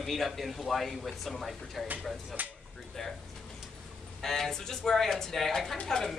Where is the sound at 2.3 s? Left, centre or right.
Right.